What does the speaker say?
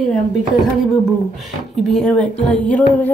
Because Honey Boo Boo, you be like, you don't even.